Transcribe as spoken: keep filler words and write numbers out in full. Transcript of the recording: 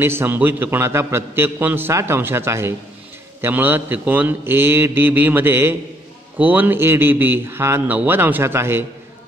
समभुज त्रिकोणाचा प्रत्येक कोन साठ अंशाचा आहे. त्यामुळं त्रिकोण A D बीमध्ये cone A D B हा नव्वद अंशाचा आहे.